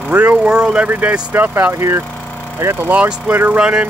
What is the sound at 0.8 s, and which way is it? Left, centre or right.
Speech, right.